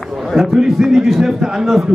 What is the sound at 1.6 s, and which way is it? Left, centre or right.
Speech, centre.